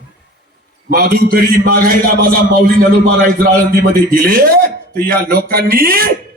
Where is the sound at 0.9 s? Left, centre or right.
Right.